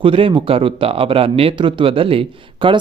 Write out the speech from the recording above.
ಕುದುರೆಮುಖ ವೃತ್ತ ಅವರ ನೇತೃತ್ವದಲ್ಲಿ.